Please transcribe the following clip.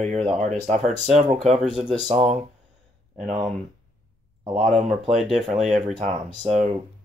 You're the artist. I've heard several covers of this song, and a lot of them are played differently every time. So